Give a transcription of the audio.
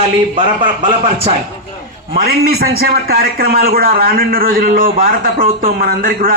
బలపరచాలి. మరిన్ని సంక్షేమ కార్యక్రమాలు కూడా రానున్న రోజులలో భారత ప్రభుత్వం మనందరికీ కూడా.